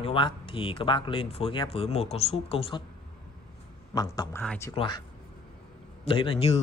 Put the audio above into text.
Bass thì các bác lên phối ghép với một con sub công suất bằng tổng hai chiếc loa. Đấy là như.